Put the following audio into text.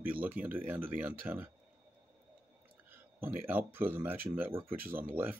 Be looking at the end of the antenna. On the output of the matching network, which is on the left,